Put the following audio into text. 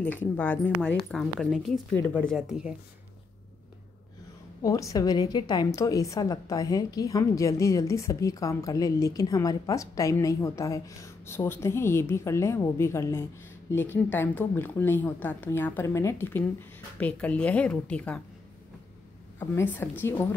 लेकिन बाद में हमारे काम करने की स्पीड बढ़ जाती है। और सवेरे के टाइम तो ऐसा लगता है कि हम जल्दी जल्दी सभी काम कर लें, लेकिन हमारे पास टाइम नहीं होता है। सोचते हैं ये भी कर लें वो भी कर लें, लेकिन टाइम तो बिल्कुल नहीं होता। तो यहाँ पर मैंने टिफ़िन पैक कर लिया है रोटी का। अब मैं सब्जी और